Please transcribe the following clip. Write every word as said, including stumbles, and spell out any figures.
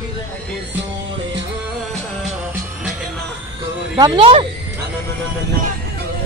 Bablu.